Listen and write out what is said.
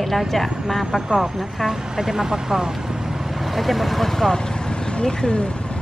เราจะมาประกอบนะคะ เราจะมาประกอบ นี่คือ